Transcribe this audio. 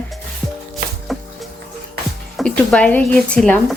একটু বাইরে গিয়েছিলাম।